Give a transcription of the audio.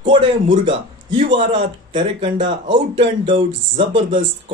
ಕೋಡೆ ಮುರುಘ ಈ ವಾರ ತೆರೆ ಕಂಡ out and out Jabardasth.